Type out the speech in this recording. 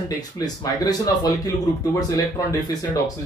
Takes place, migration of alkyl group towards electron deficient oxygen.